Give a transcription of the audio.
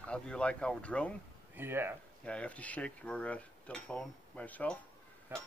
How do you like our drone? Yeah. Yeah, you have to shake your telephone by yourself. Yeah.